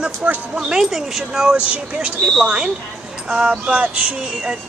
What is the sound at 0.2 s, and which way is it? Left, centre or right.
Speech, right.